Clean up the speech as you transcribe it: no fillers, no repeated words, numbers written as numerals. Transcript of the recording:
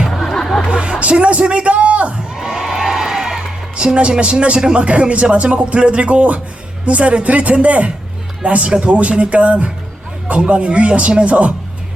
신나십니까? 신나시면 신나시는 만큼 이제 마지막 곡 들려드리고 인사를 드릴 텐데 날씨가 더우시니까 건강에 유의하시면서.